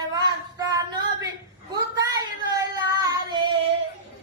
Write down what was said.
বাদশা নবী কোথায় রইলা রে?